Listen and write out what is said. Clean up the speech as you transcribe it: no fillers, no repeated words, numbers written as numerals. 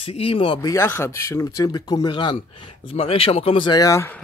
שיאים או הביחד שנמצאים בקומראן. אז מראה שהמקום הזה היה.